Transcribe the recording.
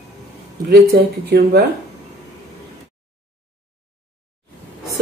Grated cucumber.